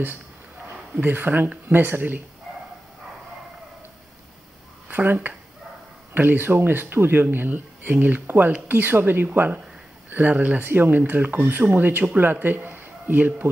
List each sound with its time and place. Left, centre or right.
1.0 s speech: right
4.8 s speech: right